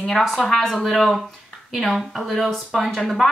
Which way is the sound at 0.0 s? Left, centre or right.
Centre.